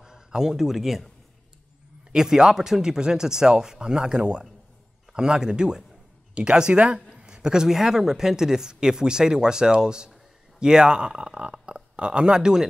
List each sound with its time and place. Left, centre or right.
0.0 s speech: centre
2.1 s speech: centre